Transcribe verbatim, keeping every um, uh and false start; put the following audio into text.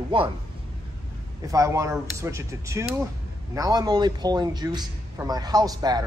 One. If I wanna switch it to two, now I'm only pulling juice from my house battery.